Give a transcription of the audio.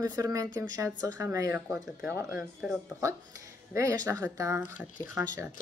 ופרמנטים שאת צריכה מהירקות ופירות פחות, ויש לך את החתיכה של.